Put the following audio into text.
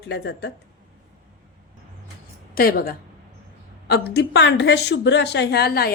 जातात. ते बघा, अगदी पांढऱ्या शुभ्र अशा ह्या लाया.